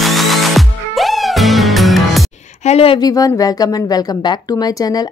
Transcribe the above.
Hello everyone, welcome and welcome back to my channel.